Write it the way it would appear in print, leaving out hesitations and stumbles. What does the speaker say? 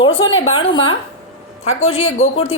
1692માં ઠાકોરજીએ ગોકુળથી.